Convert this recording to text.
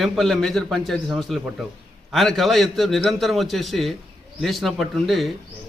Vempalle major panchayat సమస్యలు పట్టవు. ఆయన కళ ఎత్తు నిరంతరం వచ్చేసి లేచినప్పటి నుండి.